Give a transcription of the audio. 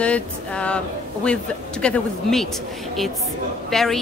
Together with meat. It's very